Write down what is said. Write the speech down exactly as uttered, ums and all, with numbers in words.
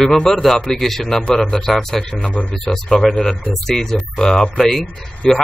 Remember the application number and the transaction number which was provided at the stage of uh, applying. You have.